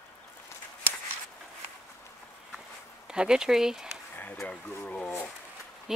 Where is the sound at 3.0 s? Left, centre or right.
Centre.